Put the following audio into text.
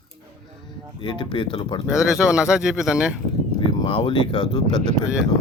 ఏటి పీతలు పడుతున్నారు. బెదిరేసో నసా జీపి దాన్ని. ఇవి మామూలు కాదు, పెద్ద పీతలు.